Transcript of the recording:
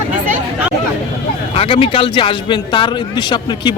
আগামীকাল যে আসবেন তার উদ্দেশ্যে আপনার কি?